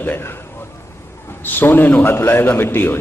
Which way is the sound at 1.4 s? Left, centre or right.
Left.